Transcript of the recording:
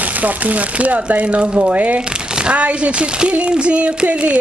Esse copinho aqui, ó, da Inovoé. Ai, gente, que lindinho que ele